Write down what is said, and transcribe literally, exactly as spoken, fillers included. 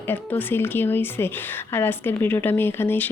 এত সিল্কি হয়েছে। আর আজকের ভিডিওটা আমি এখানেই।